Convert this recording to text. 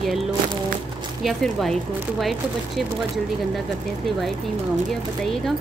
Yellow हो या फिर वाइट हो। तो वाइट तो बच्चे बहुत जल्दी गंदा करते हैं, इसलिए वाइट नहीं मंगाऊंगी। आप बताइएगा।